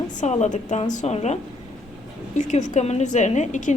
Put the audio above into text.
Sağladıktan sonra ilk yufkamın üzerine ikinci